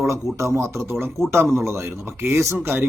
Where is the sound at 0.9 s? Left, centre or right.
Right.